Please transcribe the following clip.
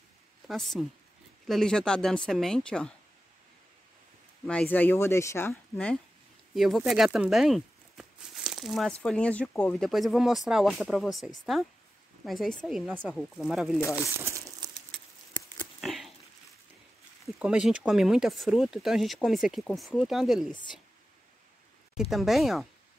Tá assim. Aquilo ali já tá dando semente, ó. Mas aí eu vou deixar, né? E eu vou pegar também umas folhinhas de couve. Depois eu vou mostrar a horta pra vocês, tá? Mas é isso aí, nossa rúcula maravilhosa. E como a gente come muita fruta, então a gente come isso aqui com fruta, é uma delícia. Aqui também, ó.